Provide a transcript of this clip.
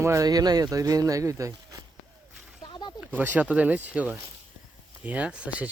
हे नाही आता रेंज नाही का इथं. बघा, शेतात आहे ना, हे बघा ह्या सशाची.